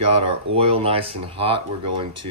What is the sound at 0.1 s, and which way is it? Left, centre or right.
Speech, centre.